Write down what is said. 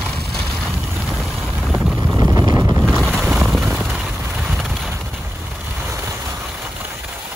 (no speech)